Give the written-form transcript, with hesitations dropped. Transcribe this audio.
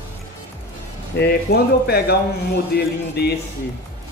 Quando eu pegar um modelinho desse